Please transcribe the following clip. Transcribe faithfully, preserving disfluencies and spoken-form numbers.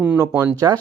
শূন্য পঞ্চাশ।